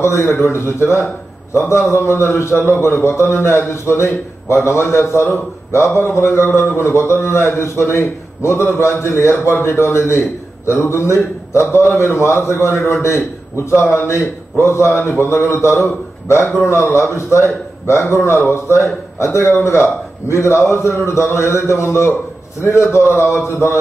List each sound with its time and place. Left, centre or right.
0.0 s a man's voice: left